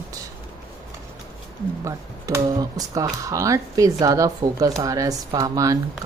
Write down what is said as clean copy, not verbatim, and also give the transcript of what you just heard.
But उसका heart पे ज़्यादा फोकस आ रहा है इस फामान।